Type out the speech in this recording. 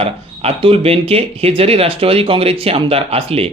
अतुल बेनके हे जरी राष्ट्रवादी काँग्रेसचे आमदार असले.